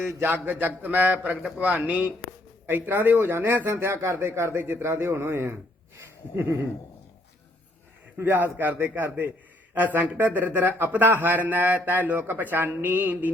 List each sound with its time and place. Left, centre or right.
0.0 s a man's voice: right
0.8 s a man's voice: right
8.2 s a man's voice: right